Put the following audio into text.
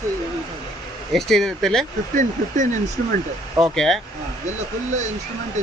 ಎಷ್ಟಿರುತ್ತೆ ಇಲ್ಲಿ? 15 instrument. Okay. ಎಲ್ಲ ಫುಲ್ ಇನ್ಸ್ಟ್ರೂಮೆಂಟ್.